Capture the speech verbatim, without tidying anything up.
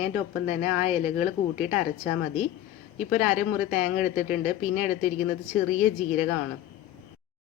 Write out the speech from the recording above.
ഒപ്പം തന്നെ ആ ഇലകൾ കൂട്ടിയിട്ട് അരച്ചാൽ മതി. ഇപ്പോൾ ഒരു അരമുറി തേങ്ങ എടുത്തിട്ടുണ്ട്. പിന്നെ എടുത്തിരിക്കുന്നത് ചെറിയ ജീരകമാണ്.